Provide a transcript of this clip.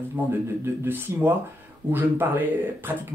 De 6 mois où je ne parlais pratiquement